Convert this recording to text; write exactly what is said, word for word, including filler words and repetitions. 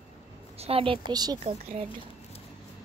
Sau de pisică, cred.